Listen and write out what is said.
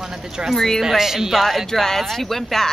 One of the dresses. Marie went and bought a dress. She went back.